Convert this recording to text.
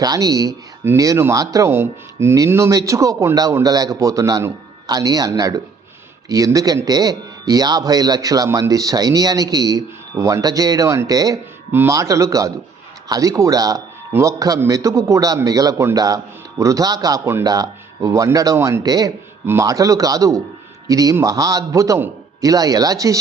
కానీ నేను మాత్రం నిన్ను మెచ్చుకోకుండా ఉండలేకపోతున్నాను అని అన్నాడు. ఎందుకంటే 50 లక్షల మంది సైన్యానికి వంట చేయడం అంటే మాటలు కాదు. అది కూడా ఒక్క మెతుకు కూడా మిగలకుండా, వృధా కాకుండా వండడం అంటే మాటలు కాదు. ఇది మహా అద్భుతం. ఇలా ఎలా చేశావు?